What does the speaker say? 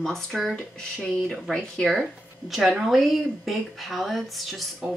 Mustard shade right here. Generally, big palettes just